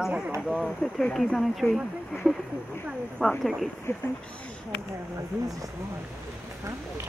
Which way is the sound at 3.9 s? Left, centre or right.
Left.